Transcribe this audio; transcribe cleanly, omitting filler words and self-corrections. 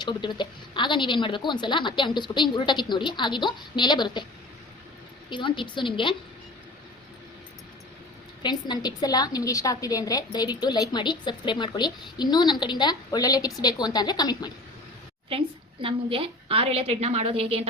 ಬಿಟ್ಟಿರುತ್ತೆ. ಆಗ ನೀವೇನು ಮಾಡಬೇಕು, ಒಂದ್ಸಲ ಮತ್ತೆ ಅಂಟಿಸ್ಬಿಟ್ಟು ಹಿಂಗೆ ಉಲ್ಟಕ್ಕಿತ್ತು ನೋಡಿ, ಆಗಿದು ಮೇಲೆ ಬರುತ್ತೆ. ಇದೊಂದು ಟಿಪ್ಸು ನಿಮಗೆ. ಫ್ರೆಂಡ್ಸ್, ನನ್ನ ಟಿಪ್ಸ್ ಎಲ್ಲ ನಿಮಗೆ ಇಷ್ಟ ಆಗ್ತಿದೆ ಅಂದರೆ ದಯವಿಟ್ಟು ಲೈಕ್ ಮಾಡಿ, ಸಬ್ಸ್ಕ್ರೈಬ್ ಮಾಡ್ಕೊಳ್ಳಿ. ಇನ್ನೂ ನನ್ನ ಕಡೆಯಿಂದ ಒಳ್ಳೊಳ್ಳೆ ಟಿಪ್ಸ್ ಬೇಕು ಅಂತ ಅಂದರೆ ಕಮೆಂಟ್ ಮಾಡಿ. ಫ್ರೆಂಡ್ಸ್, ನಮಗೆ ಆರೆಳೆ ಥ್ರೆಡ್ನ ಮಾಡೋದು ಹೇಗೆ ಅಂತ.